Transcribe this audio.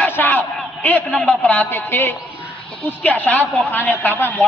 अशार एक नंबर पर आते थे, तो उसके अशार को खाने काबा।